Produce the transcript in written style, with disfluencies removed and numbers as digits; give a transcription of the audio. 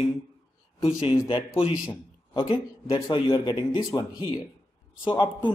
To change that position. Okay, that's why you are getting this one here. So up to